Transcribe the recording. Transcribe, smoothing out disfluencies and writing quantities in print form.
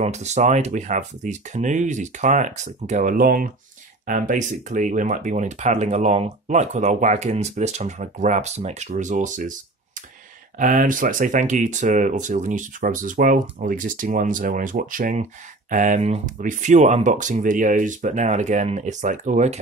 Onto the side, we have these canoes, these kayaks that can go along. And basically, we might be wanting to paddling along, like with our wagons, but this time trying to grab some extra resources. And just like to say thank you to obviously all the new subscribers as well, all the existing ones and everyone who's watching. There'll be fewer unboxing videos, but now and again, it's like, oh, okay,